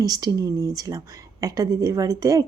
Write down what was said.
মিষ্টি নিয়ে নিয়েছিলাম। একটা দিদির বাড়িতে।